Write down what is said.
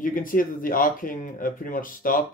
You can see that the arcing pretty much stopped.